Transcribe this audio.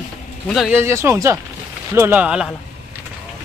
हुन्छ, यसमा हुन्छ। ल ल, हाल हाल।